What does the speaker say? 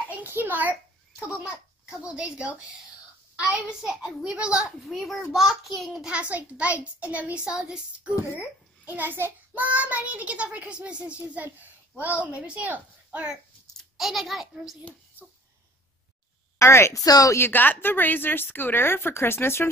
In Kmart, a couple of days ago, we were walking past like the bikes, and then we saw this scooter, and I said, "Mom, I need to get that for Christmas," and she said, "Well, maybe Santa," and I got it from Santa. So. All right, so you got the Razor scooter for Christmas from